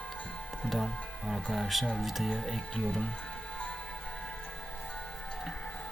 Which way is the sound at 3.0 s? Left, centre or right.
Centre.